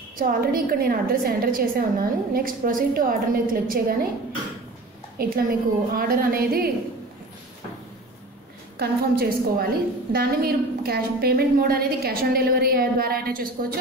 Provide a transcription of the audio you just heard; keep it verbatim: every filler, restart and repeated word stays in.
So already ఇక్కడ నేను address enter చేసే ఉన్నాను. Next proceed to order మీద క్లిక్ చేయగానే ఇట్లా మీకు ఆర్డర్ అనేది కన్ఫర్మ్ చేసుకోవాలి. దాన్ని మీరు cash payment mode అనేది cash on delivery ద్వారా అయినా చేసుకోవచ్చు.